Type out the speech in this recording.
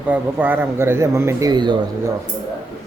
પપ્પા આરામ કરે છે, મમ્મી ટીવી જોવે છે. જો.